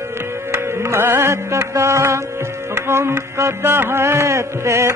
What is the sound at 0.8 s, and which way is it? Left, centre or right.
Music, right.